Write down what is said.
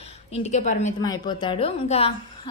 ఇంటికే పరిమితం అయిపోతాడు. ఇంకా.